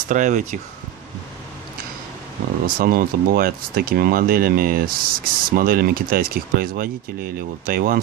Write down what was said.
Настраивать их. В основном это бывает с такими моделями, с моделями китайских производителей или вот.